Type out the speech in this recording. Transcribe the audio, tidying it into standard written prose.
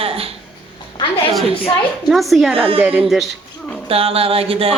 Anne ev müsait. Nasıl yaran derindir? Dağlara gider.